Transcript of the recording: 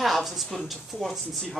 Halves, let's split into fourths and see how